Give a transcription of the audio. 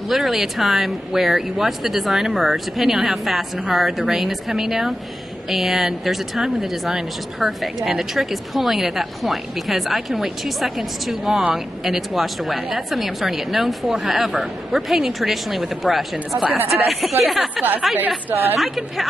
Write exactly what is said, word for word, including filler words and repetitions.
Literally a time where you watch the design emerge, depending on how fast and hard the rain is coming down. And there's a time when the design is just perfect. Yeah. And the trick is pulling it at that point, because I can wait two seconds too long and it's washed away. That's something I'm starting to get known for. However, we're painting traditionally with a brush in this class today. Ask, what is this class I based on? I can.